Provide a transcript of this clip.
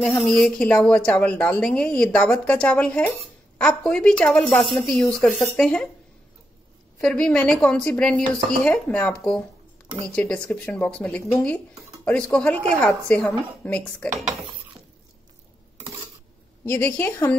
में हम ये खिला हुआ चावल डाल देंगे। ये दावत का चावल है, आप कोई भी चावल बासमती यूज कर सकते हैं। फिर भी मैंने कौन सी ब्रांड यूज की है मैं आपको नीचे डिस्क्रिप्शन बॉक्स में लिख दूंगी। और इसको हल्के हाथ से हम मिक्स करेंगे। ये देखिए, हमने